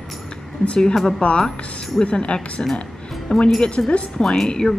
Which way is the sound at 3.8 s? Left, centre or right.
Centre.